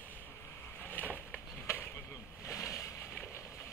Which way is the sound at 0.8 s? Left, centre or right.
Left.